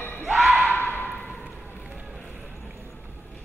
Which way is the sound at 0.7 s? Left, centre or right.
Left.